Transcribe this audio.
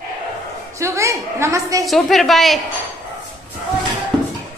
शुभ नमस्ते। शुभ फिर बाय।